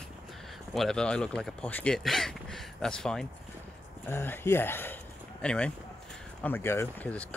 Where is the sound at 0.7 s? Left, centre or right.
Centre.